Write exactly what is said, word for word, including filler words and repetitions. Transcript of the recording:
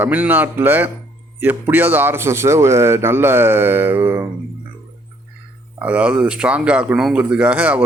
தமிழ்நாட்டில் எப்படியாவது ஆர்எஸ்எஸ்ஸை நல்ல, அதாவது ஸ்ட்ராங் ஆக்கணுங்கிறதுக்காக அவர்.